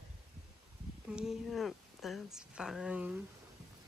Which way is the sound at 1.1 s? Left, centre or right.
Centre.